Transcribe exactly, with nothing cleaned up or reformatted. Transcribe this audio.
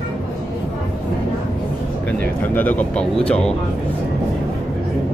跟住睇唔睇到個寶座？